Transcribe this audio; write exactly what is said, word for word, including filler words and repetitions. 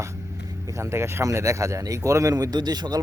এখান থেকে সামনে দেখা যায় না। এই গরমের মধ্যে যে সকাল।